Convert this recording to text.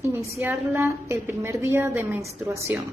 Iniciarla el primer día de menstruación.